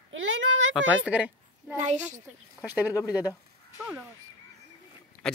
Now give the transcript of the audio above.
ما پاس کرے؟ کش تیمر گپڑی دادا۔